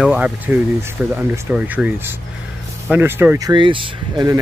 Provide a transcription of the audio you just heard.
No opportunities for the understory trees. Understory trees and an